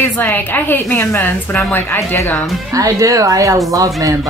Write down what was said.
He's like, I hate man buns, but I'm like, I dig them. I do. I love man buns.